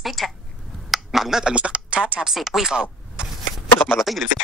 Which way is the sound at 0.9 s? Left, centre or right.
Centre.